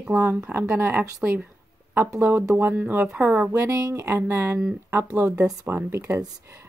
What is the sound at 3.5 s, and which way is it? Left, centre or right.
A woman's voice, right.